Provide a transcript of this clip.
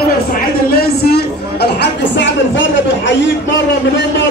سعيد الليثي، الحاج سعد الفر بيحييك مرة مليون مرة.